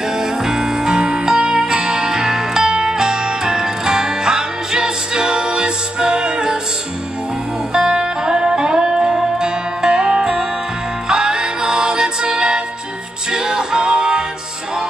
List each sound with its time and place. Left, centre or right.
0.2 s music: centre
1.3 s music: right
7.7 s music: right